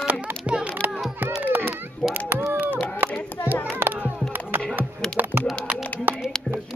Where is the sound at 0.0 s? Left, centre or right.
Right.